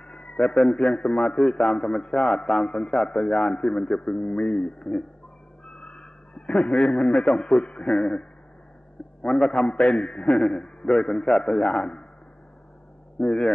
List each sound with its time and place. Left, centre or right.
0.0 s a sound: centre
0.5 s a man's voice: centre; by 3.9 s left
3.9 s a man's voice: centre
5.7 s a sound: left
6.7 s a man's voice: centre
13.2 s a man's voice: centre